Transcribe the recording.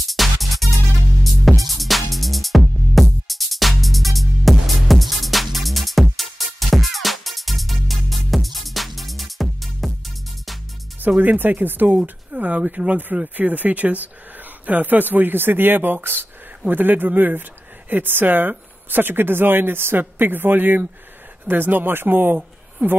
So with intake installed, we can run through a few of the features. First of all, you can see the airbox with the lid removed. It's such a good design. It's a big volume. There's not much more volume.